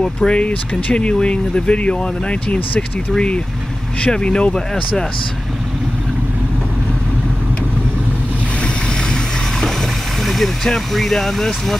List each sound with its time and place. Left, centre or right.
0.0 s speech: centre
4.0 s speech: centre
10.2 s speech: centre